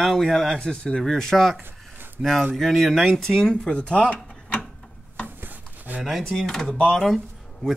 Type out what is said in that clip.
Now we have access to the rear shock. Now you're going to need a 19 for the top and a 19 for the bottom with